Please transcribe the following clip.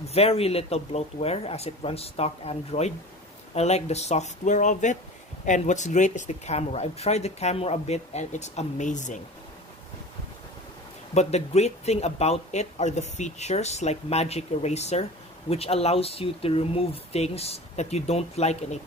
Very little bloatware as it runs stock Android. I like the software of it, and what's great is the camera. I've tried the camera a bit and it's amazing. But the great thing about it are the features like Magic Eraser, which allows you to remove things that you don't like in a